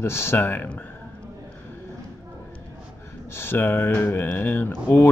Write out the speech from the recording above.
The same. So in order.